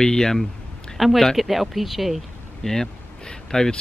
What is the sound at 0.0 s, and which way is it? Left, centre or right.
Speech, centre.